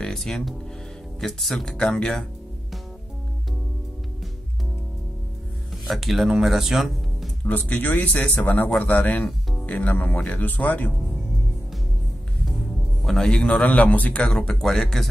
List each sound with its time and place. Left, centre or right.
0.0 s speech: centre
5.9 s speech: centre
7.4 s speech: left
13.0 s speech: centre